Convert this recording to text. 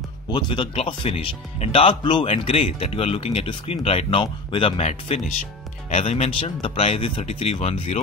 both with a gloss finish, and dark blue and grey that you are looking at your screen right now with a matte finish. As I mentioned, the price is 3310.